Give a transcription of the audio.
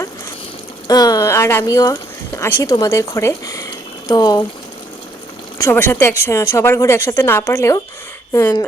আর আমিও আসি তোমাদের ঘরে। তো সবার সাথে সবার ঘরে একসাথে না পারলেও।